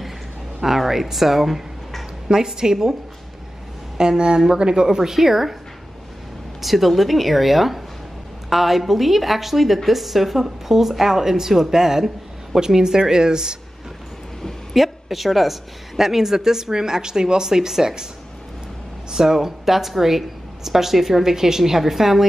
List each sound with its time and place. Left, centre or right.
0.6 s a woman's voice: centre
2.2 s speech: right
4.0 s speech: right
4.8 s a woman's voice: centre
6.6 s a woman's voice: centre; by 13.6 s right
14.7 s a woman's voice: centre
19.0 s a woman's voice: centre